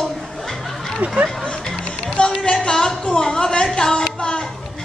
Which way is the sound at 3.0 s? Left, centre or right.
Left.